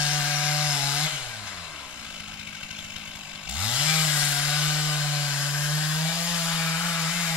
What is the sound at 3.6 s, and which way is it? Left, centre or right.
Chainsaw, centre.